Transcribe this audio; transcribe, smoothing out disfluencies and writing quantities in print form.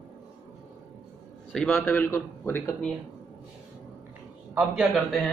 सही बात है, बिल्कुल कोई दिक्कत नहीं है। अब क्या करते हैं?